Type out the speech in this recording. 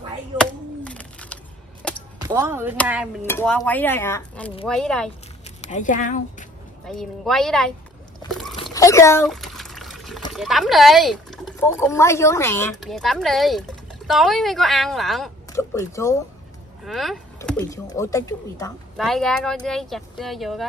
Ủa, hôm nay mình qua quay đây hả? Mình quay ở đây. Tại sao? Tại vì mình quay ở đây. Hello. Về tắm đi. Phú cũng mới xuống nè. Về tắm đi. Tối mới có ăn lận. Chút bị xuống. Hả? Chút bị xuống. Ủa tới chút bị tắm. Đây ra coi đây chặt vừa coi.